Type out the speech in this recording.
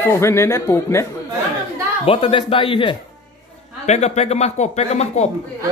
For veneno é pouco, né? Bota desse daí, Jé. Pega, pega mais copo, pega mais copo.